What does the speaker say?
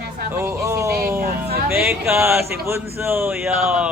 Oo, si Becca, si Bunso, yan.